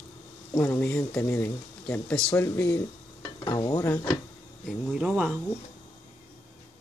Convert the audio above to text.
Bueno, mi gente, miren, ya empezó a hervir. Ahora vengo y lo bajo.